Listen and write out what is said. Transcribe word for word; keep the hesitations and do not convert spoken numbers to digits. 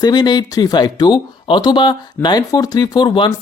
Seven eight three five two অথবা nine four three four one.